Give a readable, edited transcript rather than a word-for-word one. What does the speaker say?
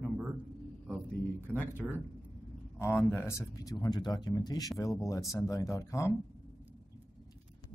Number of the connector on the SFP200 documentation available at sendai.com.